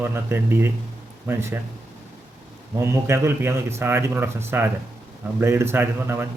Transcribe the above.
പറഞ്ഞ തെണ്ടി മനുഷ്യൻ മമ്മൂക്കേനെ തോൽപ്പിക്കാൻ നോക്കി. സാജ് പ്രൊഡക്ഷൻ സാജൻ, ബ്ലേഡ് സാജൻ എന്ന് പറഞ്ഞ അവൻ.